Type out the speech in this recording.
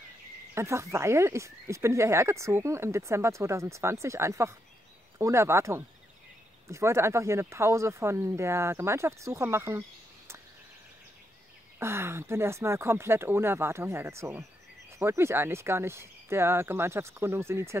Einfach weil ich bin hierher gezogen im Dezember 2020, einfach ohne Erwartung. Ich wollte einfach hier eine Pause von der Gemeinschaftssuche machen. Bin erstmal komplett ohne Erwartung hergezogen. Ich wollte mich eigentlich gar nicht der Gemeinschaftsgründungsinitiative